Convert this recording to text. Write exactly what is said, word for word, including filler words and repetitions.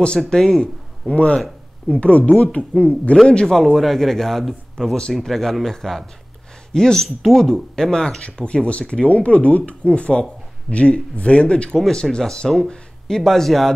Você tem uma, um produto com grande valor agregado para você entregar no mercado. Isso tudo é marketing, porque você criou um produto com foco de venda, de comercialização e baseado